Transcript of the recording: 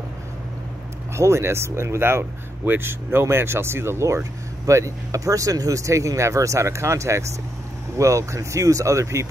holiness, and without which no man shall see the Lord. But a person who's taking that verse out of context will confuse other people.